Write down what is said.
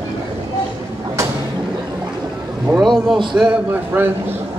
We're almost there, my friends.